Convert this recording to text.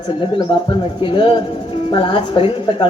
लग्न बापानं केलं, मला आजपर्यंत.